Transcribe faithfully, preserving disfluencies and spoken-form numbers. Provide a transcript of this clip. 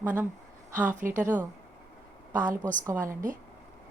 మనం half litre పాలు పోసుకోవాలండి.